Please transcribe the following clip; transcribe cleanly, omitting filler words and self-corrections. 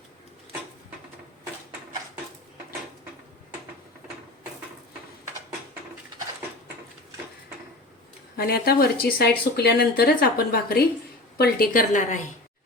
आणि आता वरची साईड सुकल्यानंतरच आपण भाकरी पलटी करणार आहे.